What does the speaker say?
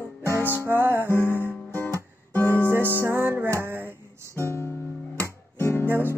Best part is the sunrise in those.